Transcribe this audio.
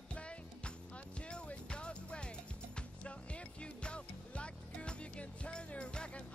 Play until it goes away. So if you don't like the groove, you can turn your record.